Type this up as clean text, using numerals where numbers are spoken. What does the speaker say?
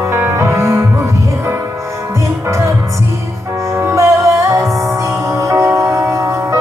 We were held in captive by our sin.